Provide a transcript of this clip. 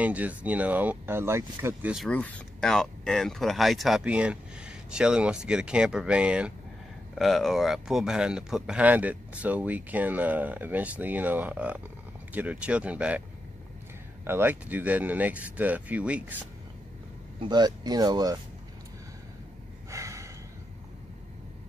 Changes, you know, I'd like to cut this roof out and put a high top in. Shelly wants to get a camper van or a pull behind to put behind it so we can eventually, you know, get her children back. I'd like to do that in the next few weeks. But, you know,